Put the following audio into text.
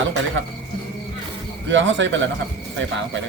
ลงไปเลยครับ เกลือเขาใส่ไปแล้วนะครับ ใส่ปลาลงไปเลย